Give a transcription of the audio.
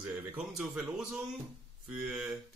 Wir kommen zur Verlosung für